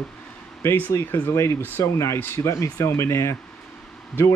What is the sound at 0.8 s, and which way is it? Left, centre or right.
Speech, left.